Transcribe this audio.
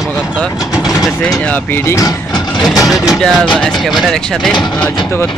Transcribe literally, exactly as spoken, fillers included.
কর্মকর্তা আসতেছে, পিডি, ওই জন্য দুইটা এক্সকাভেটর একসাথে যুক্ত করতে।